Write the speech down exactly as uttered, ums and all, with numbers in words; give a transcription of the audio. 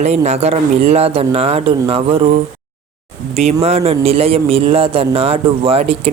தலைநகரம் இல்லாத நாடு நவரு. விமான நிலையம் இல்லாத நாடு வாடிகன்.